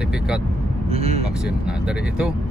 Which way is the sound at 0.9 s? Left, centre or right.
Centre.